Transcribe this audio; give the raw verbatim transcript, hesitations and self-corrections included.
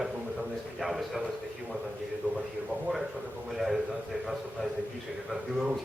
Як би ми там не сміялися, але, скажімо, там є відома фірма «Море», якщо не помиляюсь, да, це якраз одна із найбільших якраз білоруських.